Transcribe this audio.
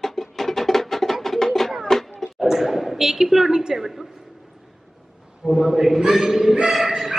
एक ही फ्लोर नीचे है बेटू।